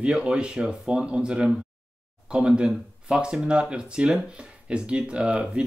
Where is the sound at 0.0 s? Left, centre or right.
Centre.